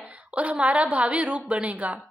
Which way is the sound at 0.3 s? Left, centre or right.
Right.